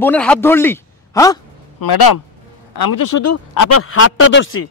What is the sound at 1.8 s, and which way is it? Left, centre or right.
Speech, left.